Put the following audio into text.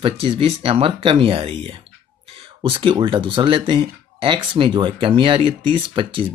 25, 20, यहाँ पर कमी आ रही है। उसके उल्टा दूसरा लेते हैं, एक्स में जो है कमी आ रही है 30, 25।